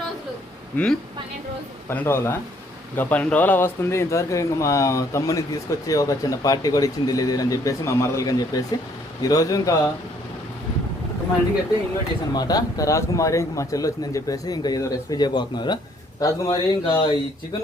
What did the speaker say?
12 రోజులా? ఇంకా 12 రోజులు వస్తుంది. ఇంతవరకు ఇంకా మా తమ్ముని తీసుకొచ్చి ఒక చిన్న పార్టీ కూడా ఇచ్చింది లేదు అని చెప్పేసి మా మరదలకి అని చెప్పేసి ఈరోజు ఇంకా మా ఇంటికి అయితే ఇన్వైట్ చేశాను అనమాట. ఇంకా రాజకుమారి ఇంకా మా చెల్లి వచ్చిందని చెప్పేసి ఇంకా ఏదో రెసిపీ చేయబోతున్నారు. రాజకుమారి ఇంకా ఈ చికెన్.